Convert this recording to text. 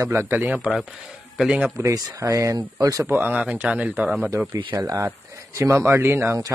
Vlog, Kalingap Rab, Kalingap Grace, and also po ang aking channel, Tor Amador Official, at si Ma'am Arlene, ang